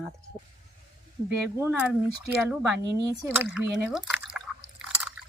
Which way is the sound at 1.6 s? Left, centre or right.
Centre.